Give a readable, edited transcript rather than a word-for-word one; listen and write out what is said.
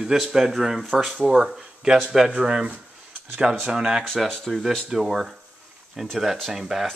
This bedroom, first floor guest bedroom, has got its own access through this door into that same bathroom.